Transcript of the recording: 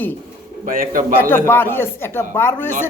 ভাই একটা বার, ইয়েস, একটা বার রয়েছে।